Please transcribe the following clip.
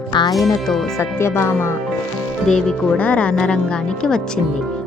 ఆయనతో సత్యభామ దేవి కూడా రణరంగానికి వచ్చింది.